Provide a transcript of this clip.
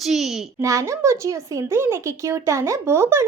நானும் புஜ்ஜியும் சேர்ந்து இன்னைக்கு கியூட்டான போபோ.